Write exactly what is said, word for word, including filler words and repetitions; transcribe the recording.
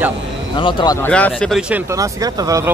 Non ho trovato una sigaretta. Grazie Per i cento. Una sigaretta te la trovo.